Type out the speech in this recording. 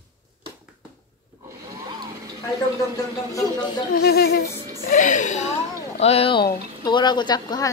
발동동동동동동동. 어휴, 뭐라고 자꾸.